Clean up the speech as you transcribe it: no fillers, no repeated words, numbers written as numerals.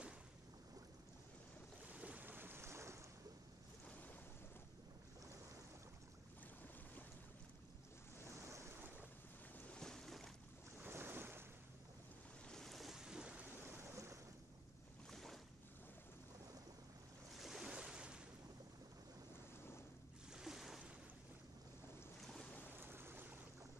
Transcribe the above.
(no speech)